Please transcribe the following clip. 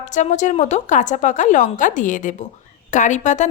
চামচের মতো কাঁচা পাকা লঙ্কা দিয়ে দেব। কারি পাতা।